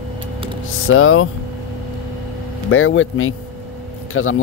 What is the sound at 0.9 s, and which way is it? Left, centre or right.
Speech, left.